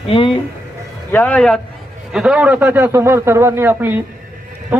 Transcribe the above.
की या जिजाऊ रथाच्या समोर सर्वांनी आपली.